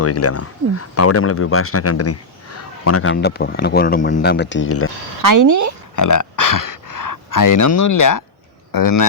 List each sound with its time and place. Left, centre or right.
0.0 s speech: left
5.2 s speech: right
6.0 s speech: left